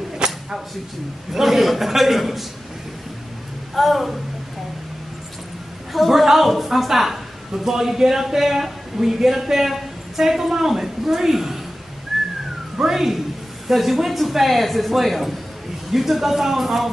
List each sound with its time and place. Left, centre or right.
0.2 s a sound: centre
1.3 s a man's voice: centre
3.7 s a man's voice: centre
5.9 s a woman's voice: centre
12.1 s whistling: centre
12.7 s a woman's voice: centre